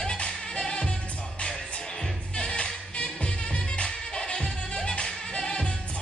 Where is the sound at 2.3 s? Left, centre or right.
Left.